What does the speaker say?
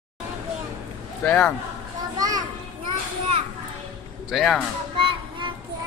怎样？爸爸，怎样？爸爸。